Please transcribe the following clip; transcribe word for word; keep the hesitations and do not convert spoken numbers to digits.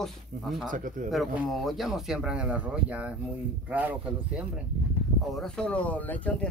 Ajá. Pero como hoy ya no siembran el arroz, ya es muy raro que lo siembren. Ahora solo le echan de